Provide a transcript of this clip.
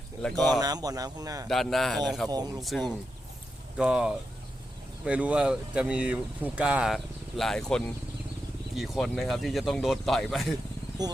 แล้วก็ บ่อน้ำบ่อน้ำข้างหน้า ด้านหน้านะครับผม คลองลงคลอง ซึ่งก็ไม่รู้ว่าจะมีผู้กล้าหลายคนกี่คนนะครับ ที่จะต้องโดนต่อยไป